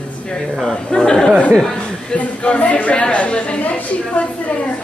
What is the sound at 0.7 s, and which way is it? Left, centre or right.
A man's voice, centre.